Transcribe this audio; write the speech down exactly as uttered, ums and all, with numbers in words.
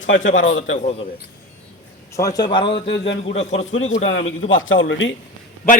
ছয় ছয় বারো হাজার টাকা খরচ হবে। ছয় ছয় বারো হাজার টাকা যদি আমি গোটা খরচ করি, গোটা আমি কিন্তু বাচ্চা অলরেডি।